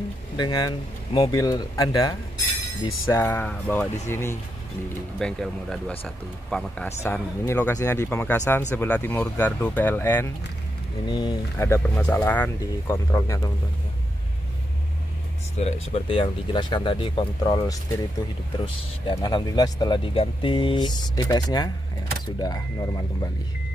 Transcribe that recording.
Dengan mobil Anda bisa bawa di sini di Bengkel Muda 21 Pamekasan. Ini lokasinya di Pamekasan sebelah timur Gardu PLN. Ini ada permasalahan di kontrolnya teman-teman ya. Seperti yang dijelaskan tadi, kontrol setir itu hidup terus, dan alhamdulillah setelah diganti TPS-nya ya sudah normal kembali.